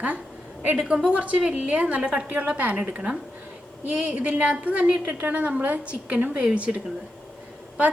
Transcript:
എടുക്കുമ്പോൾ കുറച്ച് വലിയ നല്ല കട്ടിയുള്ള പാൻ എടുക്കണം. ഈ ഇതിനകത്ത് തന്നെ ഇട്ടിട്ടാണ് നമ്മൾ ചിക്കനും വേവിച്ചെടുക്കുന്നത്. അപ്പോൾ ആ